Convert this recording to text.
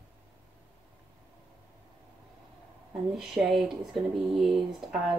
And this shade is going to be used as